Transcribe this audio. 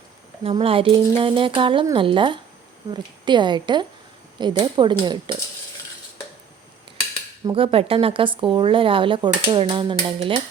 നമ്മൾ അരിയുന്നതിനേക്കാളും നല്ല വൃത്തിയായിട്ട് ഇത് പൊടിഞ്ഞു കിട്ടും. നമുക്ക് പെട്ടെന്നൊക്കെ സ്കൂളിൽ രാവിലെ കൊടുത്തു വിടണമെന്നുണ്ടെങ്കിൽ.